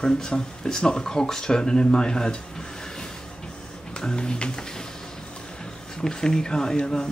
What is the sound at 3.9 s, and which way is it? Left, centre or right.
Music, left.